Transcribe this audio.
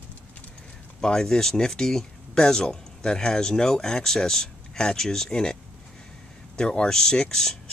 by this nifty bezel that has no access hatches in it. There are 6